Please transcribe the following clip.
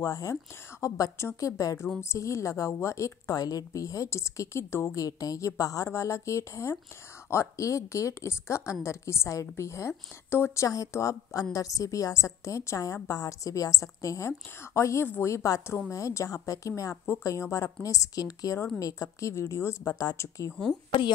हुआ है और बच्चों के बेडरूम से ही लगा हुआ एक टॉयलेट भी है जिसके की दो गेट हैं। ये बाहर वाला गेट है और एक गेट इसका अंदर की साइड भी है। तो चाहे तो आप अंदर से भी आ सकते हैं, चाहे आप बाहर से भी आ सकते हैं। और ये वही बाथरूम है जहाँ पर कि मैं आपको कई बार अपने स्किन केयर और मेकअप की वीडियोस बता चुकी हूँ। और।